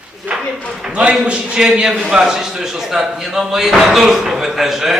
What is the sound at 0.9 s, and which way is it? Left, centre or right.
A man's voice, right.